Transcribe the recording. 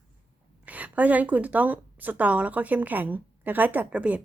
เพราะฉะนั้นคุณจะต้อง strong แล้วก็เข้มแข็งนะคะ จัดระเบียบ